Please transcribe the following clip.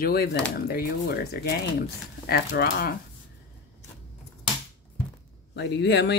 Enjoy them. They're yours. They're games, after all. Like, do you have money?